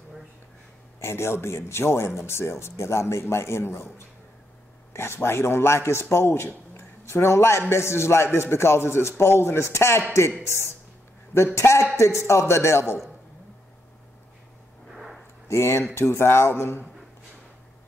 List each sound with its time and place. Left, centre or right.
0.9 s speech: left
4.9 s speech: left
15.4 s speech: left